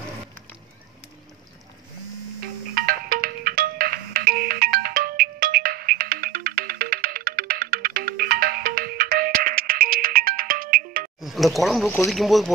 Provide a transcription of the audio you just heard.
இந்த குழம்பு கொதிக்கும் போது.